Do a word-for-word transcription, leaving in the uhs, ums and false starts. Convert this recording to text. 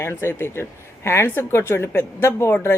Hands అయితే ఇచ్చాడు. Hands కూడా చూడండి, పెద్ద బోర్డర్.